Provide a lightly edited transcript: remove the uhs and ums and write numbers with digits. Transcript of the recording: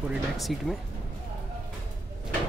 पूरे deck seat में।